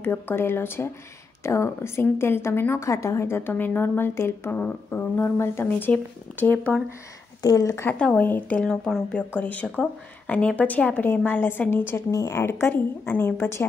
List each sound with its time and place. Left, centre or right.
0.0 s a woman's voice: left
1.4 s a woman's voice: left
7.4 s a woman's voice: left
8.1 s a woman's voice: left
8.5 s speech: centre
9.1 s a woman's voice: left
12.1 s a woman's voice: left